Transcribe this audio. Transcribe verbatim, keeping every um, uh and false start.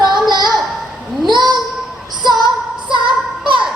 ร้อมแล้วหนึ่งสองสามไป